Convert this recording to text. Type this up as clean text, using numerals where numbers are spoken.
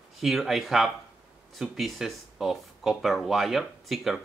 Here I have two pieces of copper wire, thicker.